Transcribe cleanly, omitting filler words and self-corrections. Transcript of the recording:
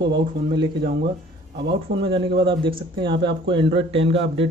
About phone में लेके जाऊंगा। अबाउट फ़ोन में जाने के बाद आप देख सकते हैं यहाँ पे आपको एंड्रॉयड 10 का अपडेट।